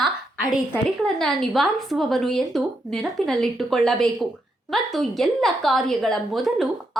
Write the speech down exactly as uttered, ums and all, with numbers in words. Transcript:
ಅಡೆತಡೆಗಳನ್ನು ನಿವಾರಿಸುವವನು ಎಂದು ನೆನಪಿನಲ್ಲಿಟ್ಟುಕೊಳ್ಳಬೇಕು ಮತ್ತು ಎಲ್ಲ ಕಾರ್ಯಗಳ ಮೊದಲು.